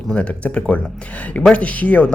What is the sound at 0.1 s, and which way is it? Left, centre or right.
Speech, left.